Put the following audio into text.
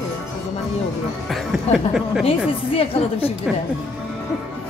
O zaman iyi oluyor. Neyse, sizi yakaladım şimdi de.